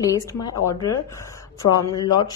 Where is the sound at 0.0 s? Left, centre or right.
Centre.